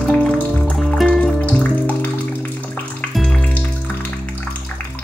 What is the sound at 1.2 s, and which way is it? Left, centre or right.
Music, centre.